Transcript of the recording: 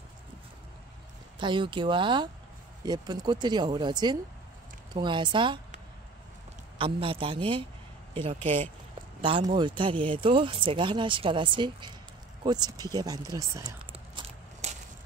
다육이와 예쁜 꽃들이 어우러진 동화사 앞마당에 이렇게 나무 울타리에도 제가 하나씩 하나씩 꽃이 피게 만들었어요.